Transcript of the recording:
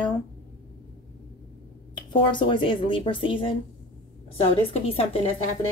Four of Swords is Libra season. So this could be something that's happening.